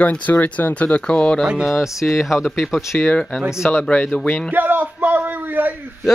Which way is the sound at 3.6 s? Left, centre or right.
Left.